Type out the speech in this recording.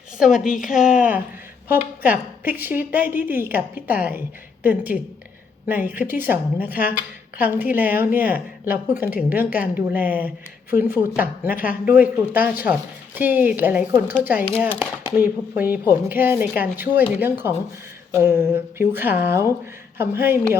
สวัสดีค่ะ พบกับพลิกชีวิตได้ดีๆกับพี่ต่ายเตือนจิต ในคลิปที่2นะคะ ครั้งที่แล้วเนี่ยเราพูดกันถึงเรื่องการดูแลฟื้นฟูตับนะคะ ด้วยกลูต้าช็อตที่หลายๆคนเข้าใจว่ามีผลแค่ในการช่วยในเรื่องของ ผิวขาวทำให้มี